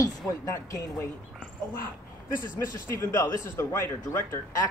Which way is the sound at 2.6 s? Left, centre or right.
Left.